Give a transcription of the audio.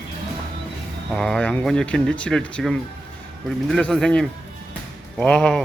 아, 양곤 일으킨 리치를 지금 우리 민들레 선생님, 와.